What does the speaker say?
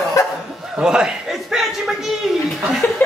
What? It's Patchy McGee!